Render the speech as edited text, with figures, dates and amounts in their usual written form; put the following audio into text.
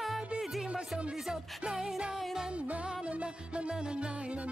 Победим, во всем везет. Най-най-на-на-на-на-на-на-на-на.